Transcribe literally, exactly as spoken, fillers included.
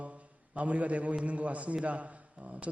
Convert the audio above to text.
마무리가 되고 있는 것 같습니다. 어,